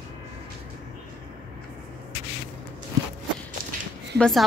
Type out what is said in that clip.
बस।